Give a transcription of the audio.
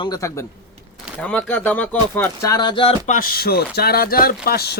সঙ্গে থাকবেন। ধামাকা ধামাকা অফার, 4500, 4500।